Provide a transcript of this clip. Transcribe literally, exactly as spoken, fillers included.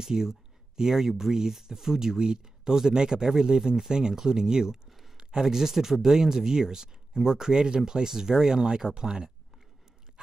You, the air you breathe, the food you eat, those that make up every living thing, including you, have existed for billions of years and were created in places very unlike our planet.